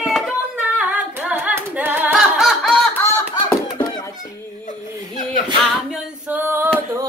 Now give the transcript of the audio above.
나간다. 끊어야지 하면서도.